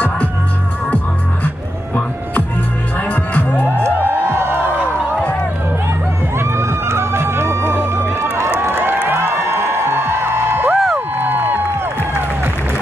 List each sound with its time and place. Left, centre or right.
0.8 s music: left
3.0 s music: left
3.8 s music: right
6.3 s music: right
8.7 s crowd: right
9.1 s music: right